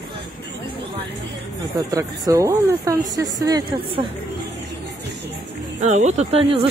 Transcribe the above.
Вот аттракционы там все светятся. А вот и Таня.